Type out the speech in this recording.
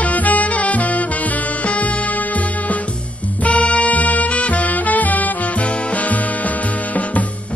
(no speech)